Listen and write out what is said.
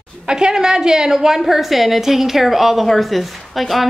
I can't imagine one person taking care of all the horses. Like, honestly.